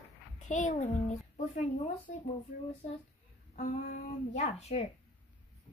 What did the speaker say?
Okay, let me. Boyfriend, you want to sleep over with us? Yeah, sure.